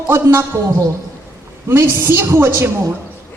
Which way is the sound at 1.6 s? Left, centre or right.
Right.